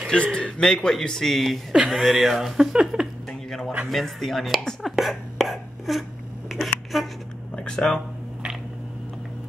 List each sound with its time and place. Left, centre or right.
0.1 s a man's voice: left; by 3.1 s centre
3.3 s a sound: centre
3.9 s speech: centre
7.5 s speech: centre